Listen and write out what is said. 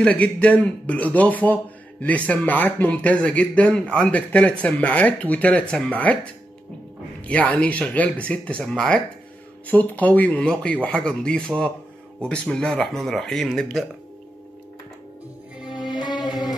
جدا، بالإضافة لسماعات ممتازة جدا. عندك 3 سماعات و3 سماعات، يعني شغال بست سماعات، صوت قوي ونقي وحاجة نظيفة. وبسم الله الرحمن الرحيم نبدأ.